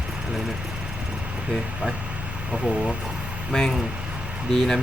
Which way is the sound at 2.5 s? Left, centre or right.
Centre.